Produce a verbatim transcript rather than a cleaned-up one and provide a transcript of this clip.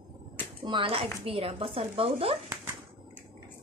ومعلقة كبيرة بصل بودر.